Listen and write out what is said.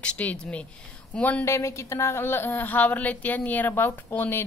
Stage में। One day में कितना हावर लेती है? नियर अबाउट पौने।